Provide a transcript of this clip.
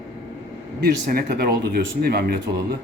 Bir sene kadar oldu diyorsun değil mi ameliyat olalı?